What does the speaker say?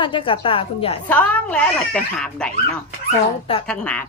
จักกะตาคุณยาย สองแล้วล่ะจะหาบได้เนาะ สองตะ ทั้งหนา